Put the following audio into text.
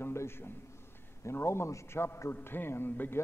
Condition. In Romans chapter 10, beginning